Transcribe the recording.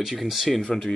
Which you can see in front of you.